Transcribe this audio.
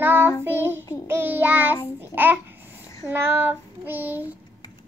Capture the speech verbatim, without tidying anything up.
Novi Tias eh Novi.